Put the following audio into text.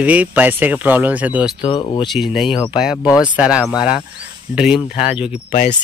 भी पैसे के प्रॉब्लम से दोस्तों वो चीज़ नहीं हो पाया। बहुत सारा हमारा ड्रीम था जो कि पैसे।